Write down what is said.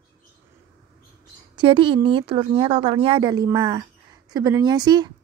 Jadi ini telurnya totalnya ada 5. Sebenarnya sih